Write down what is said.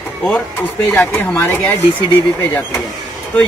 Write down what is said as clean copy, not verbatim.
और उस पर जाके हमारे क्या है DCDB पे जाती है। तो।